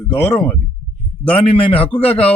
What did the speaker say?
గౌరవం అది. దాన్ని నేను హక్కుగా.